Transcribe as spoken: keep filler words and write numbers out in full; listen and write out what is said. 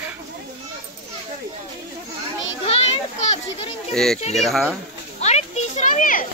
एक ये रहा। और एक तीसरा भी है।